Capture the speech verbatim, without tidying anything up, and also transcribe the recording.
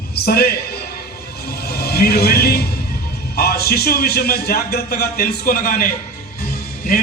సరే, మీరు వెళ్ళి ఆ శిశువు విషయమై జాగ్రత్తగా తెలుసుకొనగానే. నేను.